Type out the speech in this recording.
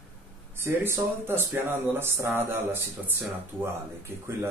Si è risolta spianando la strada alla situazione attuale, che è quella